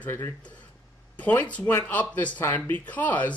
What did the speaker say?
23. Points went up this time because